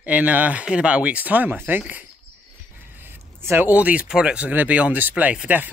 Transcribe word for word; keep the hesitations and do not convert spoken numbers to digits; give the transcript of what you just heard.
in, uh, in about a week's time, I think. So all these products are gonna be on display for definite.